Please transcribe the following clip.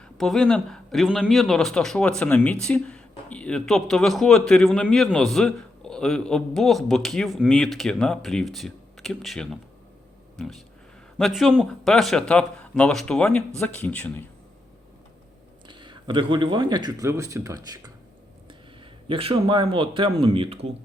Повинен рівномірно розташовуватися на мітці, тобто виходити рівномірно з обох боків мітки на плівці. Таким чином. Ось. На цьому перший етап налаштування закінчений. Регулювання чутливості датчика. Якщо ми маємо темну мітку,